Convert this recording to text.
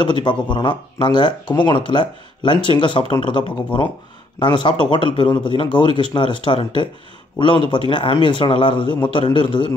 எதை பற்றி பார்க்க போகிறோன்னா, நாங்கள் கும்பகோணத்தில் லஞ்ச் எங்கே சாப்பிட்டோன்றதை பார்க்க போகிறோம். நாங்கள் சாப்பிட்ட ஹோட்டல் பேர் வந்து பார்த்திங்கன்னா கௌரி கிருஷ்ணா ரெஸ்டாரண்ட்டு. உள்ளே வந்து பார்த்திங்கன்னா ஆம்பியன்ஸ்லாம் நல்லா இருந்தது. மொத்தம் ரெண்டு இருந்தது.